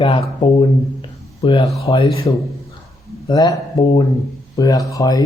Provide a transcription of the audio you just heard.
กากปูนเปลือกหอยสุก และปูนเปลือกหอย